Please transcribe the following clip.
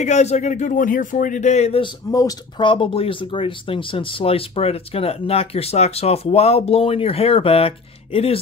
Hey guys, I got a good one here for you today. This most probably is the greatest thing since sliced bread. It's going to knock your socks off while blowing your hair back. It is